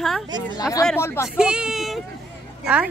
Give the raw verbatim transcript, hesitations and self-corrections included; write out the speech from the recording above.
Ajá, afuera. Sí. Ah.